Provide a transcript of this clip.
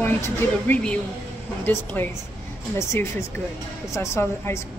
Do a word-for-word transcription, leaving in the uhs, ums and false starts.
Going to give a review on this place and let's see if it's good, because I saw the ice.